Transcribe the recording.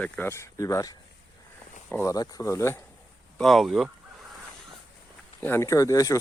Tekrar biber olarak böyle dağılıyor. Yani köyde yaşıyorsunuz.